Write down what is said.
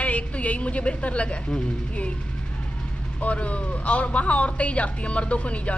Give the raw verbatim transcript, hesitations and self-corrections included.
एक तो यही मुझे बेहतर लगा है। हम्म। यही और और वहाँ औरतें ही जाती हैं, मर्दों को नहीं जाने।